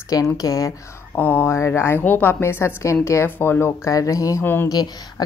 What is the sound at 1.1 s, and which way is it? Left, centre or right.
Speech, left.